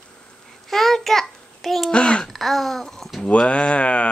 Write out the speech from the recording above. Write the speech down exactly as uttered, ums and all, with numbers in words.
I got pineapple. Wow.